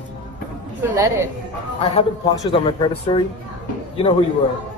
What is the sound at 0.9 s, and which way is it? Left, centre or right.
Speech, centre.